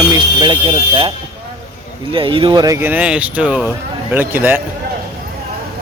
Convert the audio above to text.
ಇಷ್ಟು ಬೆಳಕಿರುತ್ತೆ ಇಲ್ಲಿ, 5:30ಗೆ ಎಷ್ಟು ಬೆಳಕಿದೆ.